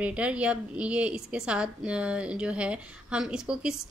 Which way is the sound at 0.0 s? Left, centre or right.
Centre.